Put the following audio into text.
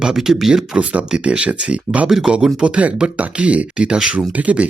ভাবিকে বিয়ের প্রস্তাব দিতে এসেছি। ভাবির গগনপথে একবার তাকিয়ে তিতাস রুম থেকে বেরিয়ে।